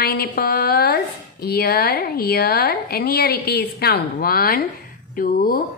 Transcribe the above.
Pineapples? Here, here and here it is. Count. 1, 2,